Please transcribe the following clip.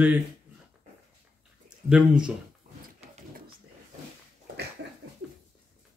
Deluso.